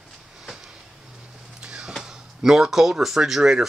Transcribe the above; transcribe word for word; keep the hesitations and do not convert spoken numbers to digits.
Norcold refrigerator.